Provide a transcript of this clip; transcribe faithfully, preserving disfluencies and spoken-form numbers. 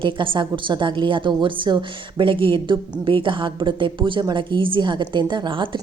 ಕಸ ಗುಡಿಸೋದಾಗಲಿ ಅಥವಾ ಒರೆಸು ಬೆಳಗ್ಗೆ ಎದ್ದು ಬೇಗ ಆಗಿಬಿಡುತ್ತೆ, ಪೂಜೆ ಮಾಡೋಕ್ಕೆ ಈಸಿ ಆಗುತ್ತೆ ಅಂತ ರಾತ್ರಿ.